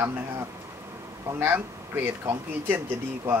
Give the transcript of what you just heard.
ำนะครับ ฟองน้ำเกรดของพีเจนจะดีกว่า